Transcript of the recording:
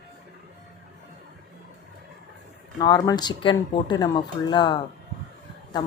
Normal chicken போட்டு நம்ம ஃபுல்லாக தம்.